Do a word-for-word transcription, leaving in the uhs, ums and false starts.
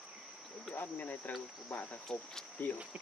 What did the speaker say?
វាអត់មានអីត្រូវពិបាកទៅហូបទៀវ។